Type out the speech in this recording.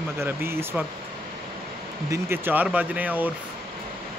मगर अभी इस वक्त दिन के 4 बज रहे हैं और।